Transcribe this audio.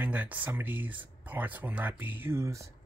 That some of these parts will not be used.